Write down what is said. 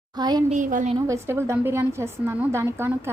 Hi అండి, ఇవాళ నేను వెజిటేబుల్ దమ్ బిర్యానీ చేస్తున్నాను. దానికి గాను.